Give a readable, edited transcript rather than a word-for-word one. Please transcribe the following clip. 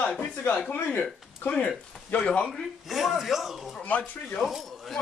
Pizza guy, come in here. Come in here. Yo, you hungry? Yeah, let's go. My treat, yo.